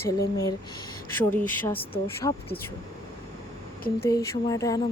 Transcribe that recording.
ছেলে মেয়ের শরীর স্বাস্থ্য সব কিছু। কিন্তু এই সময়টা যেন।